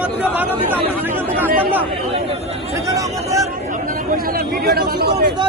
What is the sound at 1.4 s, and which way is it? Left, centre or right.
Speech, centre.